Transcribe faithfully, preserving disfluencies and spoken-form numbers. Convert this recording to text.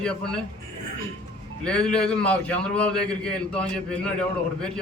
చెప్పండి. లేదు లేదు, మాకు చంద్రబాబు దగ్గరికి వెళ్తామని చెప్పి వెళ్ళినాడు ఎవడు? ఒకటి పేరు.